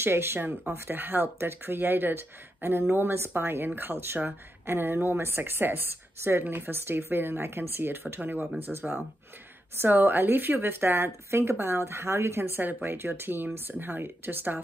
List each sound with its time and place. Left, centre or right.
0.0 s speech: right
6.4 s speech: right